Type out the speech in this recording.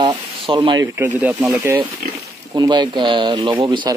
চলমাৰীৰ ভিতৰত যদি আপোনালোকে কোনোবাই ল'ব বিচাৰে।